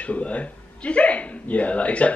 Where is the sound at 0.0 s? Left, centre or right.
Left.